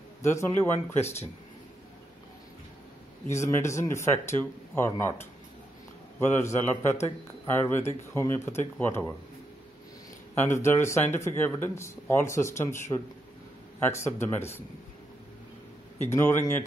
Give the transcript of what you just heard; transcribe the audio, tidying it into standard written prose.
There's only one question. Is the medicine effective or not? Whether it's allopathic, Ayurvedic, homeopathic, whatever. And if there is scientific evidence, all systems should accept the medicine. Ignoring it